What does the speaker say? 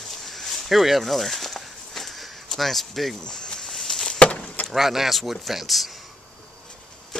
Here we have another nice big rotten ass wood fence.